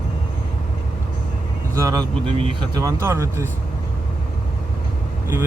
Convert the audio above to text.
Зараз будемо їхати вантажитись. І